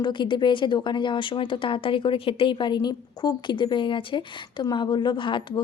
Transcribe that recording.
খিদে পেয়েছে, দোকানে যাওয়ার সময় তো তাড়াতাড়ি করে খেতেই পারিনি, খুব খিদে পেয়ে গেছে। তো মা বললো ভাত।